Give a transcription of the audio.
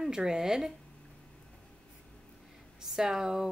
So